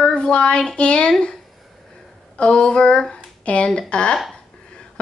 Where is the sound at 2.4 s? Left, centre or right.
Centre.